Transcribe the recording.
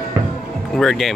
Weird game.